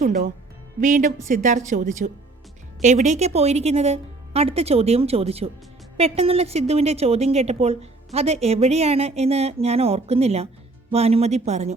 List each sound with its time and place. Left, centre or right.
0.8 s a woman's voice: right